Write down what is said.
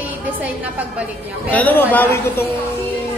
Design na pagbalik niya. Pero Sana mabawi ko tong.